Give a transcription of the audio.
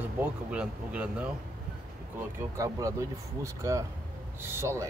Bocas, o grandão. E coloquei o carburador de Fusca Solex.